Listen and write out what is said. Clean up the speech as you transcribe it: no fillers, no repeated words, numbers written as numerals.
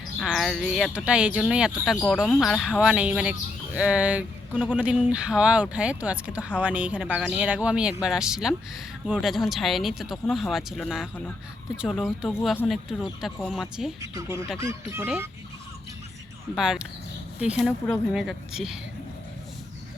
আর এতটা এই জন্যই এতটা গরম, আর হাওয়া নেই, মানে কোনো কোনো দিন হাওয়া ওঠায়, তো আজকে তো হাওয়া নেই এখানে বাগানে। এর আগেও আমি একবার আসছিলাম, গরুটা যখন ছাড়েনি তো তখনও হাওয়া ছিল না এখনও। তো চলো, তবু এখন একটু রোদটা কম আছে, তো গরুটাকে একটু করে বার। তো এখানেও পুরো ঘেমে যাচ্ছি।